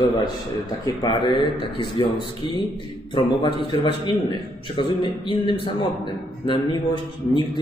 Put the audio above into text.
Takie pary, takie związki, promować, inspirować innych. Przekazujmy innym samotnym. Na miłość nigdy.